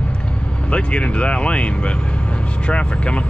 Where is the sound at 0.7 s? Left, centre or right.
Left.